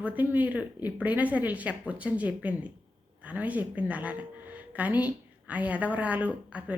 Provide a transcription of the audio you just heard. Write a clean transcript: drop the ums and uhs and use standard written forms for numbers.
మీరు ఎప్పుడైనా సరే వెళ్ళి చెప్పొచ్చని చెప్పింది. తనమే చెప్పింది అలాగా. కానీ ఆ ఎదవరాలు ఆ.